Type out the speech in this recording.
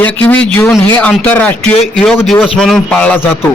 21 जून हे आंतरराष्ट्रीय योग दिवस म्हणून पाळला जातो.